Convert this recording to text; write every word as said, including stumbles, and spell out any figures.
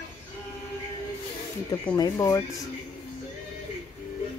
Dito po may bolts.